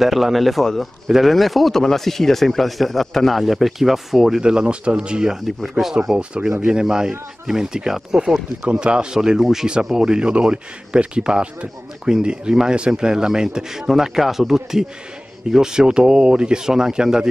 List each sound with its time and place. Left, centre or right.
0.0 s speech: centre
4.4 s speech: centre
5.6 s speech: centre
6.1 s a man's voice: centre
8.6 s a man's voice: centre